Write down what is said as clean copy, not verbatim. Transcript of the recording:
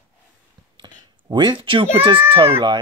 With Jupiter's towline